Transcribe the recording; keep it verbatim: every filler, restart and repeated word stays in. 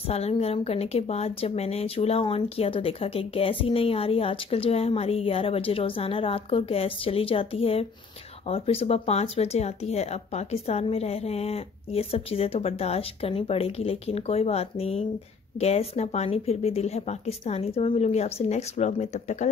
सालन गर्म करने के बाद जब मैंने चूल्हा ऑन किया तो देखा कि गैस ही नहीं आ रही। आजकल जो है हमारी ग्यारह बजे रोज़ाना रात को गैस चली जाती है और फिर सुबह पाँच बजे आती है। अब पाकिस्तान में रह रहे हैं, ये सब चीज़ें तो बर्दाश्त करनी पड़ेगी, लेकिन कोई बात नहीं, गैस ना पानी फिर भी दिल है पाकिस्तानी। तो मैं मिलूँगी आपसे नेक्स्ट व्लॉग में, तब तक।